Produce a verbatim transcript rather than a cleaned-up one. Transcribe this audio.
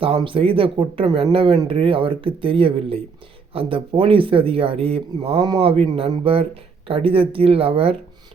தாம் செய்த குற்றம் என்னவென்று அவருக்கு தெரியவில்லை. அந்த போலீஸ் அதிகாரி மாமாவின் நண்பர். கடிதத்தில் அவர்.